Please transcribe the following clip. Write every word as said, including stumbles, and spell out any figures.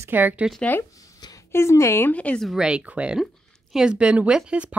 Character today. His name is Ray Quinn. He has been with his